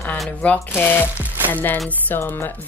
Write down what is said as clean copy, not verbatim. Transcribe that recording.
And Rocket, and then some